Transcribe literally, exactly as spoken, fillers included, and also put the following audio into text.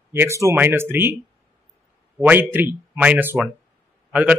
X two minus three, Y three minus one. அதுக்கடுத்து.